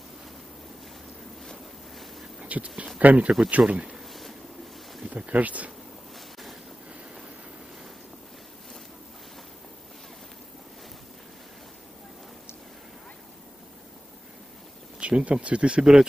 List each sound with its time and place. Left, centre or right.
1.4 s ocean: centre
2.4 s a sound: right
3.0 s speech: right
3.9 s a sound: centre
5.1 s speech: right
15.0 s speech: right